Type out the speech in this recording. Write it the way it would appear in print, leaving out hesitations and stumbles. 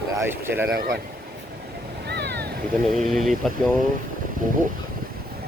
Ayos pa sila ng kwan. Dito na ililipat yung kubo.